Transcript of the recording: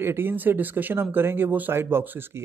18 से डिस्कशन हम करेंगे वो साइड बॉक्सेस की।